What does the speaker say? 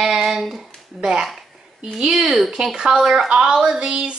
And back. You can color all of these.